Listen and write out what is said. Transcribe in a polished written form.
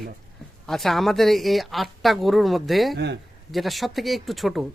আচ্ছা, আমাদের এই 8টা গরুর মধ্যে যেটা সব থেকে একটু ছোট।